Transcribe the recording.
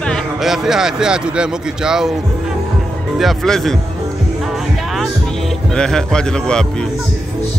Oh, yeah, say hi to them. Okay, ciao. They are flexing. They are happy. Why they not go happy?